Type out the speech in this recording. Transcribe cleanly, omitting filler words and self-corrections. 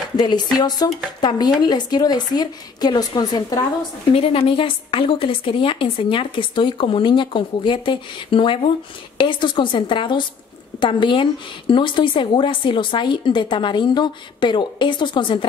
Delicioso. También les quiero decir que los concentrados, miren amigas, algo que les quería enseñar, que estoy como niña con juguete nuevo. Estos concentrados también no estoy segura si los hay de tamarindo, pero estos concentrados